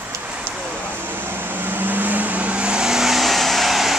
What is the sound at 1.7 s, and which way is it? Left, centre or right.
Vehicle, right.